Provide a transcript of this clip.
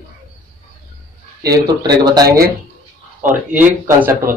एक तो ट्रिक बताएंगे और एक कंसेप्ट।